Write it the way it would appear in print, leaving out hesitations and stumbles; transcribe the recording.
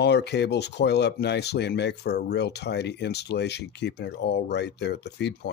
Smaller cables coil up nicely and make for a real tidy installation, keeping it all right there at the feed point.